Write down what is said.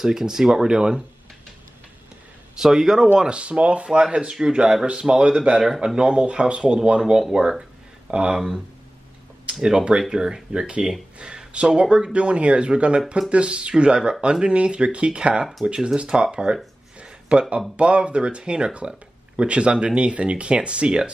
So you can see what we're doing. So you're going to want a small flathead screwdriver, smaller the better. A normal household one won't work. It'll break your key. So what we're doing here is we're going to put this screwdriver underneath your key cap, which is this top part, but above the retainer clip, which is underneath and you can't see it.